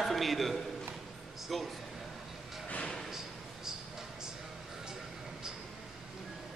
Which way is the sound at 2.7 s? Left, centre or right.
Left.